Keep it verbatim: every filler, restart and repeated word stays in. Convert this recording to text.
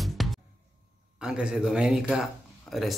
Anche se domenica resta.